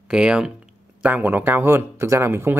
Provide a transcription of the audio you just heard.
Cái dam của nó cao hơn. Thực ra là mình không.